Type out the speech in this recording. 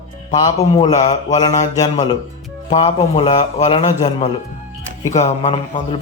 పాపముల వలన జన్మలు, పాపముల వలన జన్మలు. ఇక మనం మొదలు.